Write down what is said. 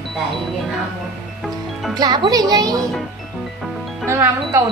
ตายไปหาหมด หลาบ่ได้ไง มันมามันเก่า